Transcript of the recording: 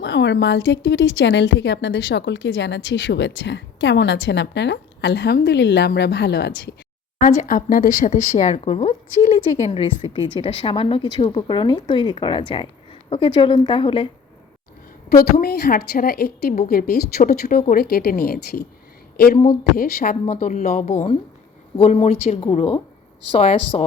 আমার multi activities channel থেকে আপনাদের সকলকে জানাচ্ছি শুভেচ্ছা। কেমন আছেন আপনারা? আলহামদুলিল্লাহ, আমরা ভালো আছি। আজ আপনাদের সাথে শেয়ার করব chilli chicken recipe, যেটা সামান্য কিছু উপকরণেই তৈরি করা যায়। ওকে, চলুন তাহলে। প্রথমেই হাড় ছাড়া একটি বুকের পিস ছোট ছোট করে কেটে নিয়েছি। এর মধ্যে স্বাদমতো লবণ, গোলমরিচের গুঁড়ো, সয়া সস।